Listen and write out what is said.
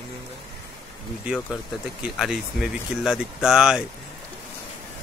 Video करते थे कि अरे इसमें भी किला दिखता है।